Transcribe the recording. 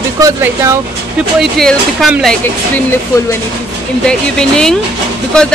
Because right now, people, it will become like extremely full when it is in the evening, because.